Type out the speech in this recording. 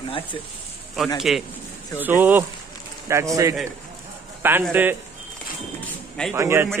Okay, so that's it. Pant வாங்கியாச்சு.